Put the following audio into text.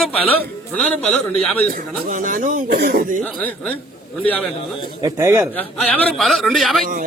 రూపాయలు, 200 రూపాయలు, 250 తీసుకుంటానా? 250 అంటున్నా. టైగర్. 50 రూపాయలు, 250.